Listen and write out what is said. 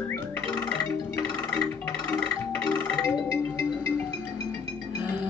(no speech)